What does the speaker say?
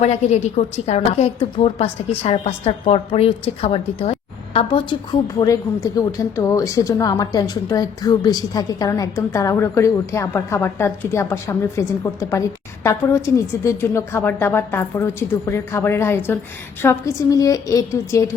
আগে রেডি করছি, কারণ আগে একদম ভোর 5টা কি 5:30টার পর পরেই হচ্ছে খাবার দিতে হয়। আব্বা হচ্ছে খুব ভোরে ঘুম থেকে উঠেন, তো সেজন্য আমার টেনশনটা একটু বেশি থাকে, কারণ একদম তাড়াহুড়ো করে উঠে আব্বার খাবারটা যদি আব্বার সামনে প্রেজেন্ট করতে পারি, তারপরে হচ্ছে নিজেদের জন্য খাবার দাবার, তারপরে হচ্ছে দুপুরের খাবারের আয়োজন, সব কিছু মিলিয়ে A to Z।